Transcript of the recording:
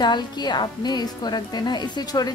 डाल के आपने इसको रख देना है। इसे छोटे।